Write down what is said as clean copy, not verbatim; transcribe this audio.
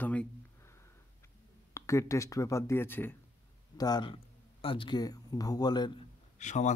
মাধ্যমিককে test paper দিয়েছে, তার আজকে ভূগোলের সমাধান।